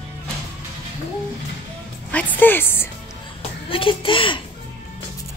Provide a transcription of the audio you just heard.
What's this? Look at that.